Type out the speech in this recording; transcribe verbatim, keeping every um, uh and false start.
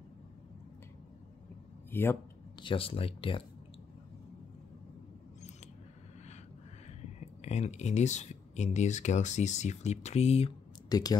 Yep, just like that. And in this in this Galaxy Z Flip three, the